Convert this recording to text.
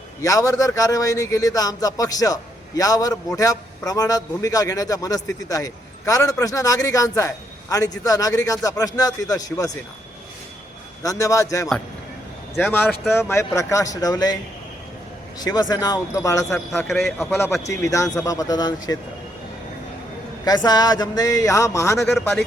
यावर जर कार्यवाही नाही केली तर आमचा पक्ष यावर मोठ्या प्रमाणात भूमिका घेण्याच्या मनस्थितीत आहे, कारण प्रश्न नागरिकांचा आहे आणि जिथं नागरिकांचा प्रश्न तिथं शिवसेना. धन्यवाद. जय महाराष्ट्र. जय महाराष्ट्र. मैं प्रकाश डवले, शिवसेना उद्धव बाळासाहेब ठाकरे, अकोला पश्चिम विधानसभा मतदान क्षेत्र. कैसा है, आज हमने यहाँ महानगर पालिका।